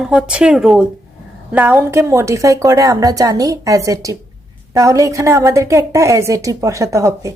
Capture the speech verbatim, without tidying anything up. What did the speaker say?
হচ্ছে rule. নাউনকে modify করে আমরা জানি অ্যাডজেক্টিভ। তাহলে এখানে আমাদেরকে একটা অ্যাডজেক্টিভ বসাতে হবে।